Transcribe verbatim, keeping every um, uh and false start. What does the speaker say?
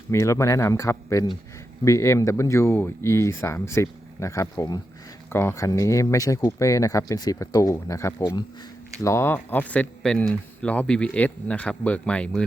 มีรถมาแนะนำครับเป็น บี เอ็ม ดับเบิลยู อี สามสิบ นะครับผมก็คันนี้ไม่ใช่คูเป้นะครับ เป็น สี่ ประตูนะครับผม ล้อ Offset เป็นล้อ บี บี เอส นะครับ เบิกใหม่มือ